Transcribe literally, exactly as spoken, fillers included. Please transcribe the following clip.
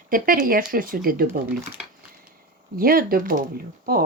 Тепер я що сюди добавлю? Я добавлю.